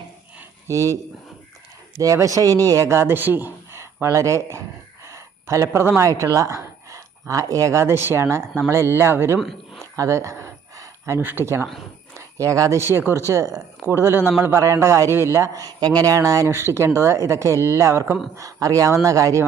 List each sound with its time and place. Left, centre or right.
0.7 s speech: right
2.2 s speech: right
5.0 s a sound: right
6.0 s speech: right
9.4 s a sound: centre
9.9 s speech: right
10.8 s a sound: right
11.2 s speech: right
12.1 s a sound: right
12.8 s speech: right
13.1 s speech: right
15.5 s speech: right
16.6 s speech: right
18.3 s speech: right